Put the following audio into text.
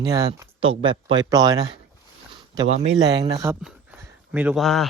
เนี่ยตกแบบปล่อยๆนะ แต่ว่าไม่แรงนะครับ ไม่รู้ว่า